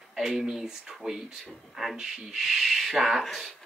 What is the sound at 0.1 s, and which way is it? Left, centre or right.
Speech, centre.